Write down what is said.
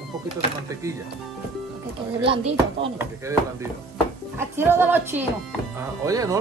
Un poquito de mantequilla. Para que quede blandito, Tony. Para que quede blandito. Estilo de los chinos. Ah, oye, no.